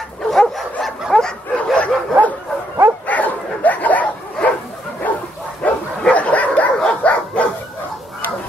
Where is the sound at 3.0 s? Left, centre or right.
Left.